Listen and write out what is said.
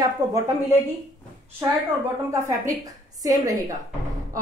आपको बॉटम मिलेगी, शर्ट और बॉटम का फैब्रिक सेम रहेगा।